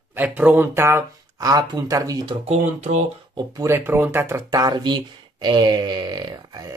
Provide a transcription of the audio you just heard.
È pronta a puntarvi dietro contro, oppure è pronta a trattarvi.